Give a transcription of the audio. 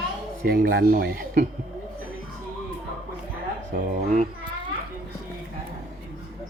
เสียงหลานหน่อย วิตามินซีขอบคุณครับ สอง วิตามินซีค่ะวิตามินซี